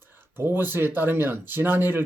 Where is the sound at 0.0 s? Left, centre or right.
Right.